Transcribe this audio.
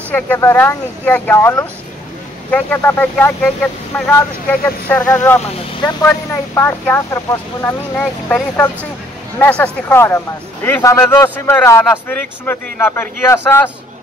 Και δωρεάν υγεία για όλους, και για τα παιδιά και για τους μεγάλους και για τους εργαζόμενους. Δεν μπορεί να υπάρχει άνθρωπος που να μην έχει περίθαλψη μέσα στη χώρα μας. Ήρθαμε εδώ σήμερα να στηρίξουμε την απεργία σας.